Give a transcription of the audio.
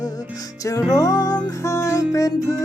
จะร้องไห้เป็นเพื่อ